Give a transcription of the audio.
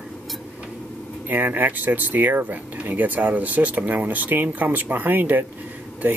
and exits the air vent and gets out of the system. Now when the steam comes behind it, the